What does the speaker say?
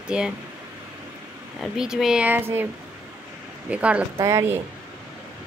है। और बीच में ऐसे बेकार लगता है यार ये।